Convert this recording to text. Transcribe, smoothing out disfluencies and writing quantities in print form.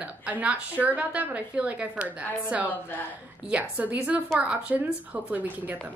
Up. I'm not sure about that, but I feel like I've heard that. I would love that. Yeah, so these are the four options. Hopefully we can get them.